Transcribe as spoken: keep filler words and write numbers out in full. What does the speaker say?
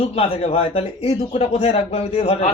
না থাকে ভাই, তাহলে এই দুঃখটা কোথায় রাখবো আমি তো এই ভাষায়।